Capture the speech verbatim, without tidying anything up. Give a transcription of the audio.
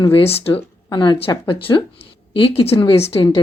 Waste అని చెప్పచ్చు. ఈ కిచెన్ వేస్ట్ ఏంటంటే.